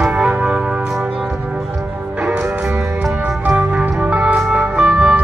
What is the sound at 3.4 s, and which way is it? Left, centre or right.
Music, centre.